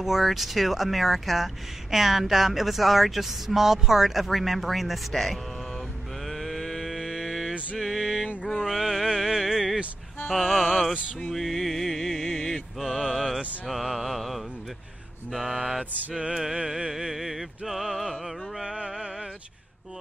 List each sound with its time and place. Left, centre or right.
0.0 s speech: centre
6.2 s mantra: centre
7.8 s speech: centre
8.6 s a sound: centre
10.3 s speech: centre
11.3 s music: centre
12.4 s mantra: centre
13.7 s speech: centre
16.1 s a sound: right
16.3 s music: centre